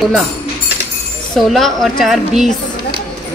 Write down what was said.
16 16 और 4 20।